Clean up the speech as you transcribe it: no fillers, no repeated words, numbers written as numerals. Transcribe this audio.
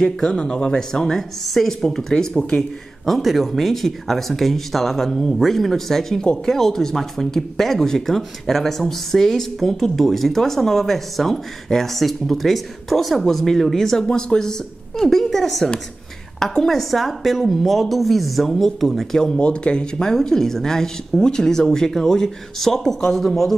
Gcam na nova versão, né, 6.3, porque anteriormente a versão que a gente instalava no Redmi Note 7, em qualquer outro smartphone que pega o Gcam, era a versão 6.2. Então essa nova versão, é a 6.3, trouxe algumas melhorias, algumas coisas bem interessantes. A começar pelo modo visão noturna, que é o modo que a gente mais utiliza, né? A gente utiliza o Gcam hoje só por causa do modo